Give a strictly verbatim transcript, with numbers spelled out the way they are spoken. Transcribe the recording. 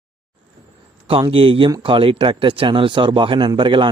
காங்கேயம் காலை tractor channel சார்பாக நண்பர்கள்.